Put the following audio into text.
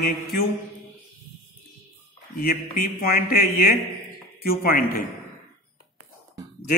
Q, ये P point है, ये Q point है।